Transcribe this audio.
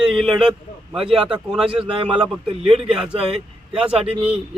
ही लढत माझी आता कोणाचीच नाही, मला फक्त लीड घ्यायचं आहे. त्यासाठी मी.